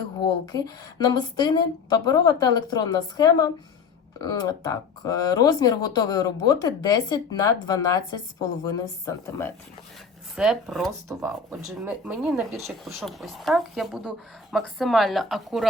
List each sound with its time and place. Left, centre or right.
0.2 s a woman's voice: centre
10.3 s speech: centre